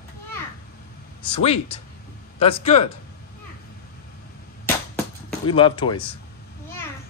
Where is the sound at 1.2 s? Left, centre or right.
Centre.